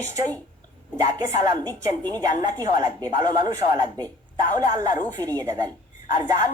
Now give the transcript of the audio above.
নিশ্চয়ই যাকে সালাম দিচ্ছেন তিনি জান্নাতি হওয়া লাগবে, ভালো মানুষ হওয়া লাগবে, তাহলে আল্লাহ রূহ ফিরিয়ে দেবেন। আর জাহান্নাম।